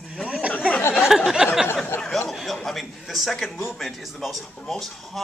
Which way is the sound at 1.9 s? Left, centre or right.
Left.